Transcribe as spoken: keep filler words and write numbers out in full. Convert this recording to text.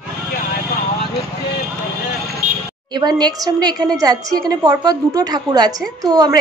এবার নেক্সট আমরা এখানে যাচ্ছি, এখানে পরপর দুটো ঠাকুর আছে, তো আমরা।